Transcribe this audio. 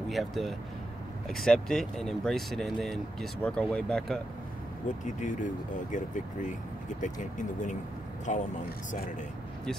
We have to accept it and embrace it and then just work our way back up. What do you do to get a victory, to get back in the winning column on Saturday? Just